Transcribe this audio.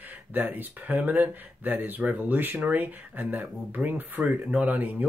that is permanent, that is revolutionary, and that will bring fruit not only in your